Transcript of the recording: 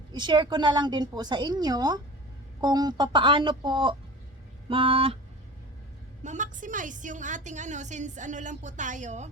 I-share ko na lang din po sa inyo kung papaano po ma-maximize yung ating ano, since ano lang po tayo.